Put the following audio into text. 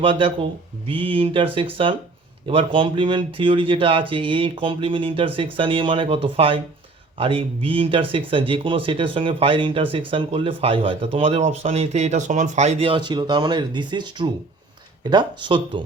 এবার দেখো, B intersection, এবার কমপ্লিমেন্ট থিওরি যেটা আছে, এ কমপ্লিমেন্ট ইন্টারসেকশান এ মানে কত? ফাই। আর এই বি ইন্টারসেকশান, যে কোনো সেটের সঙ্গে ফাইয়ের ইন্টারসেকশান করলে ফাই হয়। তা তোমাদের অপশান এতে এটা সমান ফাই দেওয়া ছিল, তার মানে this is true, এটা সত্য।